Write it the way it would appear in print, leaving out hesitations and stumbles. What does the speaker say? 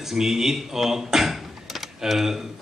Zmínit o